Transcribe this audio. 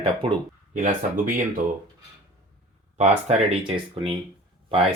అప్పుడు ఇలా సగ్గుబియ్యంతో పాస్తా రెడీ చేసుకుని పాయసం.